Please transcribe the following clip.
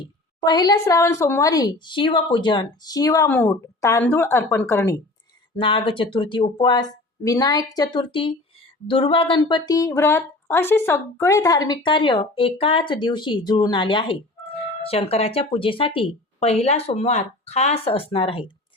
पहिल्या श्रावण सोमवारी शिवपूजन, शिवामूठ, तांदूळ अर्पण करणे, नागचतुर्थी उपवास, विनायक चतुर्थी, दुर्वा गणपती व्रत असे सगळे धार्मिक कार्य एकाच दिवशी जुळून आले आहे. शंकराच्या पूजेसाठी पहिला सोमवार खास असणार आहे.